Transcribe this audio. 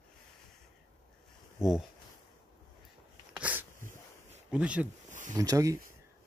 오. 근데 진짜 문짝이.